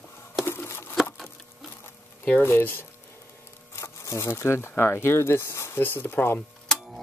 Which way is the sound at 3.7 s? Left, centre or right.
Left.